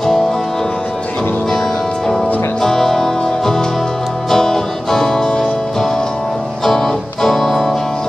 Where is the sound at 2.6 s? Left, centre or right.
Centre.